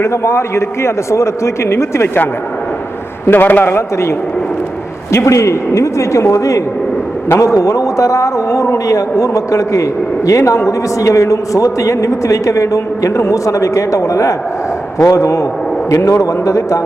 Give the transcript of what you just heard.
விழுந்த மாதிரி இருக்கு. அந்த சுவரை தூக்கி நிமித்தி வைக்காங்க. இந்த வரலாறெல்லாம் தெரியும். இப்படி நிமித்தி வைக்கும் போது நமக்கு உணவு தராத ஊர் மக்களுக்கு ஏன் நாம் உதவி செய்ய வேண்டும், சுவத்தை ஏன் நிமித்தி வைக்க வேண்டும் என்று மூசா நபி கேட்ட உடனே, போதும், என்னோடு வந்தது.